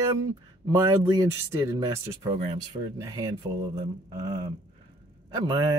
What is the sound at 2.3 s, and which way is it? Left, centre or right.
Speech, right.